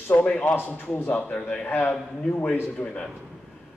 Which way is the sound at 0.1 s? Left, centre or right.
Left.